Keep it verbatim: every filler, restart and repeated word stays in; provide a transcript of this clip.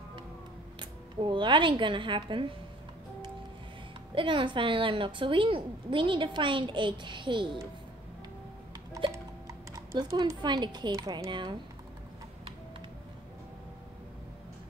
Well, that ain't gonna happen. We're gonna find another milk. So we, we need to find a cave. Let's go and find a cave right now.